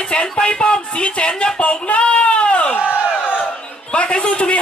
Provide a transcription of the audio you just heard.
Chén pay pom, sí chén ꞌnhá pông ꞌnớ. Và khay ꞌsứ ꞌchu ꞌpi.